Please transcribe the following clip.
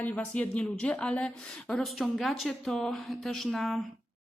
Was jedni ludzie, ale rozciągacie to też na